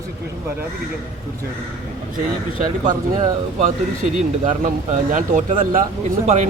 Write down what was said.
Situation വരാതിരിക്കാൻ തീർച്ചയായിട്ടും. പക്ഷേ ഈ പിഷാരടി പറഞ്ഞ ഭാഗത്തൊരു ശരിയുണ്ട്. കാരണം ഞാൻ തോറ്റതല്ല എന്ന് പറയുന്നത്.